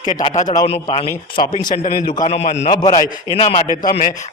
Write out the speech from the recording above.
કે ટાટા તળાવનું પાણી શોપિંગ સેન્ટરની દુકાનોમાં ન ભરાય એના માટે તમે.